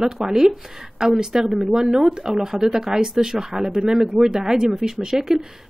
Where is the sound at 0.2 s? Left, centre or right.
Centre.